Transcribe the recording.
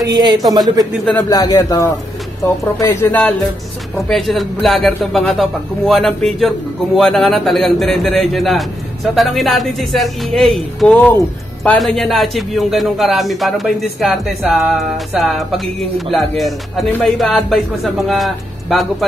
EA, ito malupit din to na vlogger to. To professional vlogger to mga to. Pag kumuha ng picture, kumuha ng ano, talagang dire-diretso na. So tanungin natin si Sir EA kung paano niya na-achieve yung ganong karami, paano ba yung diskarte sa pagiging vlogger? Ano yung may advice mo sa mga bago pa